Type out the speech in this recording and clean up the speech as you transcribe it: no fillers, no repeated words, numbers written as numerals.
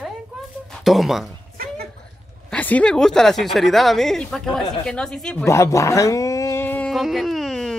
Vez en cuando. Toma. Así me gusta la sinceridad a mí. ¿Y para qué voy a decir que no? Sí, sí, pues. Babán. ¿Con qué?